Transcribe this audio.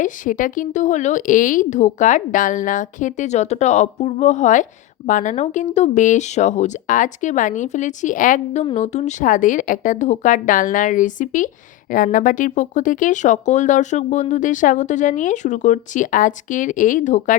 সেটা কিন্তু হলো এই ধোকার ডালনা। খেতে যতটা অপূর্ব হয়, বানানোও কিন্তু বেশ সহজ। আজকে বানিয়ে ফেলেছি একদম নতুন স্বাদের একটা ধোকার ডালনার রেসিপি। রান্নাবাটির পক্ষ থেকে সকল দর্শক বন্ধুদের স্বাগত জানিয়ে শুরু করছি আজকের এই ধোকার।